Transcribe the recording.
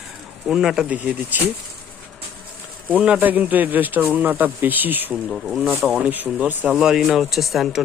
ওড়নাটা দেখিয়ে দিচ্ছি। ওড়নাটা কিন্তু এই ড্রেসটার ওড়নাটা বেশি সুন্দর, ওড়নাটা অনেক সুন্দর। সালোয়ার ইনার হচ্ছে স্যান্টন।